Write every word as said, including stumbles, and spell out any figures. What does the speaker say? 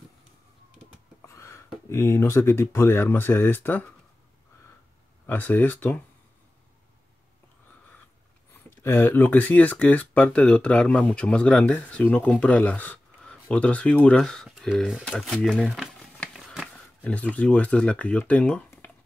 Y no sé qué tipo de arma sea esta. Hace esto. Eh, lo que sí es que es parte de otra arma mucho más grande. Si uno compra las otras figuras, eh, aquí viene el instructivo. Esta es la que yo tengo.